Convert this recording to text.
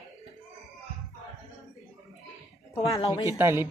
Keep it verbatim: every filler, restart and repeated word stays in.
เพราะว่าเราไม่ ที่ใต้ลิฟต์